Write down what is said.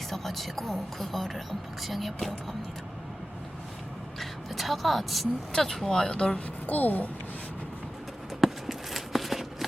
있어가지고 그거를 unboxing 해보려고 합니다. 근데 차가 진짜 좋아요. 넓고.